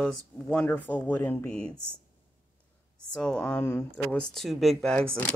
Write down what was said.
Those wonderful wooden beads. So there was two big bags of